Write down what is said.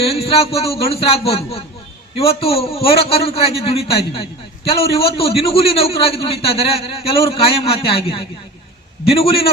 ಹೆಂಗಸರಾಗ್ಬೋದು, ಗಂಡಸರಾಗ್ಬೋದು, ಇವತ್ತು ಪೌರ ಕಾರ್ಮಿಕರಾಗಿ ದುಡಿತಾ ಇದ್ದೀವಿ. ಕೆಲವರು ಇವತ್ತು ದಿನಗೂಲಿ ನೌಕರಾಗಿ ದುಡಿತಾ ಇದ್ದಾರೆ, ಕೆಲವರು ಕಾಯಮಾತೆ ಆಗಿದೆ. ದಿನಗೂಲಿ.